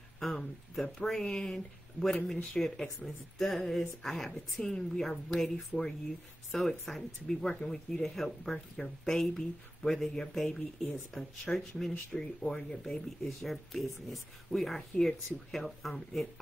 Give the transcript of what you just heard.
The brand, what a Ministry of Excellence does. I have a team. We are ready for you. So excited to be working with you to help birth your baby, whether your baby is a church ministry or your baby is your business. We are here to help in